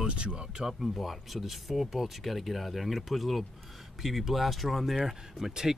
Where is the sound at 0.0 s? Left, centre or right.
Right.